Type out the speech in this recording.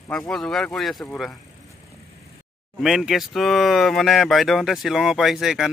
Magbo যোগাৰ কৰি আছে পূৰা। মেইন কেছটো মানে বাইদেউহঁতে শ্বিলঙৰ পৰা আহিছে, সেইকাৰণে।